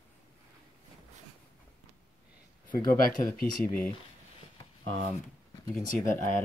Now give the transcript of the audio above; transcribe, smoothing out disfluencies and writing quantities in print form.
If we go back to the PCB, you can see that I